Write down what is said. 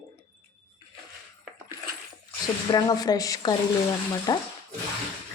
శుభ్రంగా fresh curry leave అనమాట.